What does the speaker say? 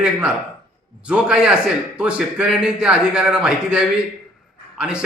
जो काही असेल तो शेतकऱ्यांनी त्या अधिकाऱ्यांना माहिती द्यावी आणि.